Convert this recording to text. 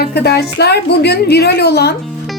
Arkadaşlar, bugün viral olan